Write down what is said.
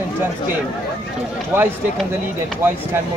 Intense game. Twice taken the lead and twice Stanmore.